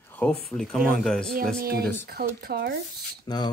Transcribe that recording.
Hopefully, come on, guys. Let's do this. Code cards. No.